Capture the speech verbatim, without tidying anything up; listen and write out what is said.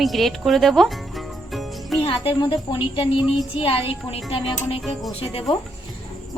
Great করে দেব। আমি হাতের মধ্যে পনিরটা নিয়ে নিয়েছি, আর এই পনিরটা আমি এখন একে ঘষে দেবো।